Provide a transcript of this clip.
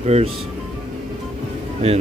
Verse. Ayan.